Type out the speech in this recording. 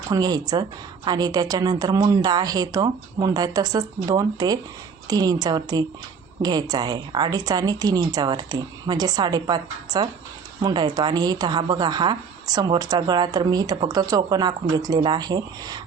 आखून घ्यायचं आणि त्याच्यानंतर मुंडा आहे तो मुंडा तसंच 2 ते 3 इंचावरती घ्यायचा आहे, 2.5 आणि 3 इंचावरती, म्हणजे 5.5चा मुंडा येतो. आणि इथं हा बघा, हा समोरचा गळा तर मी इथं फक्त चौकोन आखून घेतलेला आहे.